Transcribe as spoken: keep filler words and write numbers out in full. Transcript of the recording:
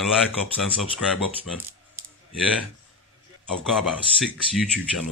Like ups and subscribe ups, man. Yeah. I've got about six YouTube channels.